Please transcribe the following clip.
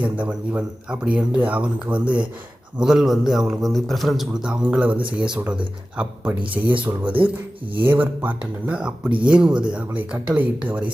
சேர்ந்தவன் இவன் அப்படி என்று அவனுக்கு வந்து முதல் வந்து அவங்களுக்கு வந்து ப்ரிஃபரன்ஸ் கொடுத்து அவங்கள வந்து செய்ய சொல்கிறது. அப்படி செய்ய சொல்வது ஏவற்பாட்டன்னா அப்படி ஏவுவது, அவளை கட்டளையிட்டு அவரை.